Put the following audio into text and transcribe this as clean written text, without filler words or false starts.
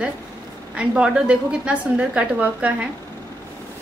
And border देखो कितना सुंदर कट वर्क का है।